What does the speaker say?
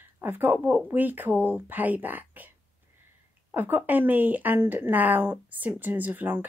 I've got what we call payback. I've got ME and now symptoms of long